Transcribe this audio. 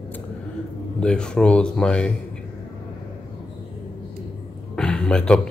They froze my top.